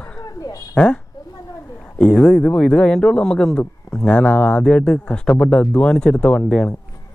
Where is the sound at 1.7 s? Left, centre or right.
Centre.